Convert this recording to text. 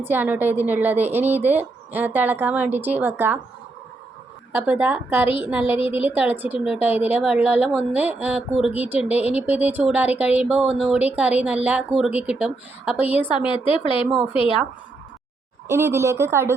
ആണ് കേട്ടോ ഇതിനുള്ളത്. ഇനി ഇത് തിളക്കാൻ വേണ്ടിയിട്ട് വെക്കാം. അപ്പോൾ ഇതാ കറി നല്ല രീതിയിൽ തിളച്ചിട്ടുണ്ട് കേട്ടോ. ഇതിലെ വെള്ളമെല്ലാം ഒന്ന് കുറുകിയിട്ടുണ്ട്. ഇനിയിപ്പോൾ ഇത് ചൂടാറി കഴിയുമ്പോൾ ഒന്നുകൂടി കറി നല്ല കുറുകി കിട്ടും. അപ്പോൾ ഈ സമയത്ത് ഫ്ലെയിം ഓഫ് ചെയ്യാം. ഇനി ഇതിലേക്ക് കടുക്.